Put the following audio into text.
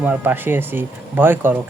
তোমার পাশে আছি, ভয় করো।